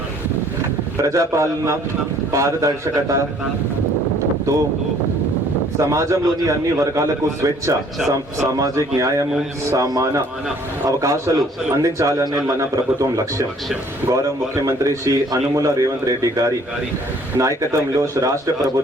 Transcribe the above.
ప్రజాపాలన పారదర్శకతతో సమాజంలోని అన్ని వర్గాలకు స్వేచ్ఛ, సామాజిక న్యాయము, సమాన అవకాశాలు అందించాలని మన ప్రభుత్వం లక్ష్యం. గౌరవ ముఖ్యమంత్రి శ్రీ అనుముల రేవంత్ రెడ్డి గారి నాయకత్వంలో రాష్ట్ర ప్రభుత్వం.